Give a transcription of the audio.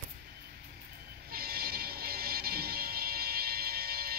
(no speech)